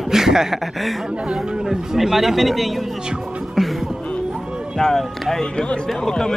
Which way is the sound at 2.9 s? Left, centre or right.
Centre.